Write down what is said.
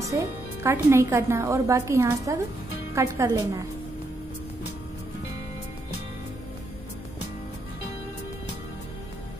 से कट नहीं करना है और बाकी यहाँ तक कट कर लेना है।